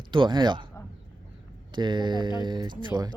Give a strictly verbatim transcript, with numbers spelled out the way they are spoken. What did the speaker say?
Tua hay rồi. Chế chuột.